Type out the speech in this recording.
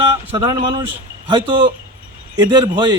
সাধারণ মানুষ হয়তো এদের ভয়ে।